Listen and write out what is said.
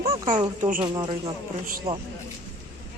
Собака тоже на ринок прийшла.